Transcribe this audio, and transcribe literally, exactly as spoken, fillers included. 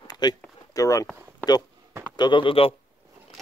Hey, go run. Go. Go, go, go, go.